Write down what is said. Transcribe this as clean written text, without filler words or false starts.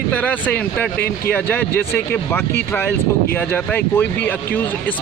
तरह से एंटरटेन किया जाए जैसे कि बाकी ट्रायल्स को किया जाता है। कोई भी अक्यूज इस।